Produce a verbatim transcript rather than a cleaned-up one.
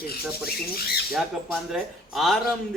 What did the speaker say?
ಇಷ್ಟಪಡ್ತೀನಿ. ಯಾಕಪ್ಪ ಅಂದರೆ ಆರಂಭ.